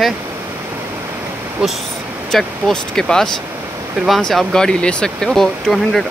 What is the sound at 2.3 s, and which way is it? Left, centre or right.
Speech, centre.